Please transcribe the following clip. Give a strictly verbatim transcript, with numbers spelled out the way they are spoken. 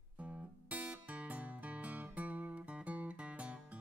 (no speech)